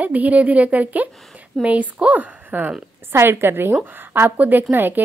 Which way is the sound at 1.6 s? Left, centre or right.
Centre.